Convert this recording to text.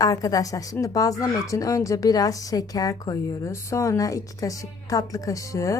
Arkadaşlar şimdi bazlama için önce biraz şeker koyuyoruz. Sonra 2 kaşık tatlı kaşığı.